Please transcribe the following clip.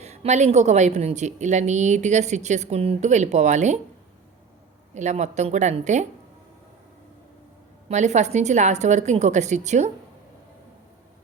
మళ్ళీ ఇంకొక వైపు నుంచి ఇలా నీట్గా స్టిచ్ చేసుకుంటూ వెళ్ళిపోవాలి. ఇలా మొత్తం కూడా అంతే. మళ్ళీ ఫస్ట్ నుంచి లాస్ట్ వరకు ఇంకొక స్టిచ్.